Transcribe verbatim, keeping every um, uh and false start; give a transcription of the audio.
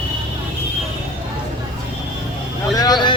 Radhe Radhe.